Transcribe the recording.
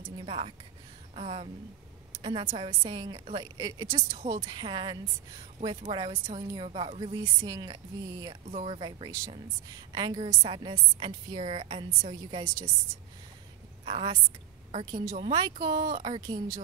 You back. And that's why I was saying, like, it just holds hands with what I was telling you about releasing the lower vibrations, anger, sadness, and fear. And so you guys just ask Archangel Michael, Archangel